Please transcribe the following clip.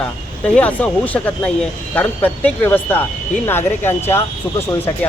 तर हे असं होऊ शकत नाही आहे, कारण प्रत्येक व्यवस्था ही नागरिकांच्या सुखसोयीसाठी.